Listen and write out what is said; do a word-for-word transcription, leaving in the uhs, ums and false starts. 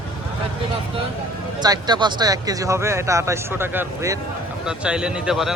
চারটা পাঁচটা এক কেজি হবে। এটা আঠাশশো টাকার রেট, আপনারা চাইলে নিতে পারেন।